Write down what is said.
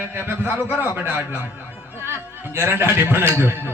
Tap ચાલુ કરો બેટા, આટલા જરા દાઢી બનાવી દો.